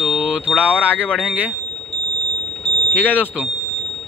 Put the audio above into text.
तो थोड़ा और आगे बढ़ेंगे, ठीक है दोस्तों।